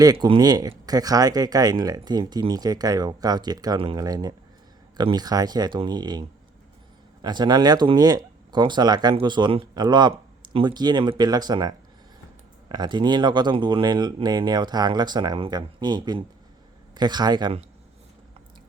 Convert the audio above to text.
เลขกลุ่มนี้คล้ายๆใกล้ๆนี่แหละที่มีใกล้ๆแบบ9791อะไรเนี่ย ก็มีคล้ายแค่ตรงนี้เอง ฉะนั้นแล้วตรงนี้ของสลากการกุศลรอบเมื่อกี้เนี่ยมันเป็นลักษณะ ทีนี้เราก็ต้องดูในแนวทางลักษณะเหมือนกัน นี่เป็น คล้ายๆกัน